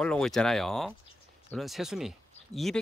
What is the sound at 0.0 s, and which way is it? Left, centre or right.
Speech, centre.